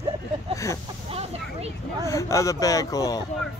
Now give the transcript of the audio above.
That was a bad call.